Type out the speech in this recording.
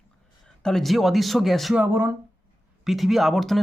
তাহলে যে অদৃশ্য গ্যাসীয় আবরণ পৃথিবী আবর্তনের